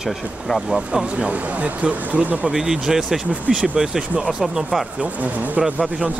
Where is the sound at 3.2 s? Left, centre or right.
Right.